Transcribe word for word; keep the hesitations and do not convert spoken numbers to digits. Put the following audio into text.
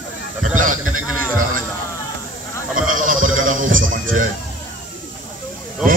Ka tila ka kɛnɛ kelen yira an na ɲina. An bɛ Ala barika da n'o fisamantiya ye. Donc.